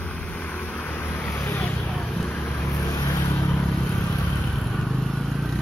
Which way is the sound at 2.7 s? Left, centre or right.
Left.